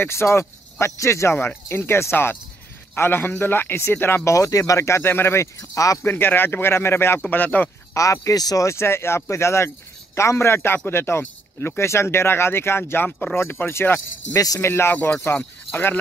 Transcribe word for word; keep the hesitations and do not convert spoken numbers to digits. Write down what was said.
एक सौ पच्चीस जानवर इनके साथ। अल्हम्दुलिल्लाह इसी तरह बहुत ही बरकत है मेरे भाई। आपको इनके रेट वगैरह मेरे भाई आपको बताता हूँ, आपकी सोच से आपको ज़्यादा कम रेट आपको देता हूँ। लोकेशन डेरा गाजी खान, जामपुर रोड, पलशेरा, बिस्मिल्लाह गोट फार्म। अगर।